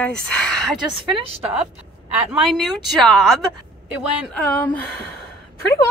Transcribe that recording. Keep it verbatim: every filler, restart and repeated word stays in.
Guys, I just finished up at my new job. It went um pretty well.